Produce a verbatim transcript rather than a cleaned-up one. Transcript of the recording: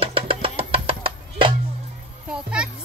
To tak.